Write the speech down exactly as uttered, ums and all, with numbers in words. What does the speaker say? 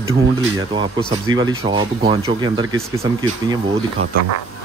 ढूंढ लिया। तो आपको सब्जी वाली शॉप ग्वांचो के अंदर किस किस्म की होती है वो दिखाता हूँ।